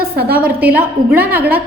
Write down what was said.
सदावर्तेला उघडा नागडा.